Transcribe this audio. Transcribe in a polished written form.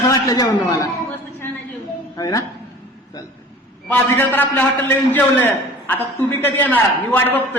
कसं वाटलं जेवण तुम्हाला? मस्त, छान आहे जेवण. होय ना? चालतंय. बाजीगर तर आपल्या हॉटेलला येऊन जेवले, आता तुम्ही कधी येणार? मी वाट बघतोय.